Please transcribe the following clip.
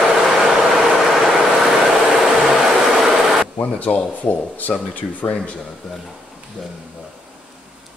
When it's all full, 72 frames in it, then.